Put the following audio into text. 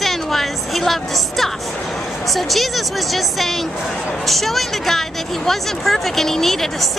Sin was he loved his stuff. So Jesus was just saying, showing the guy that he wasn't perfect and he needed a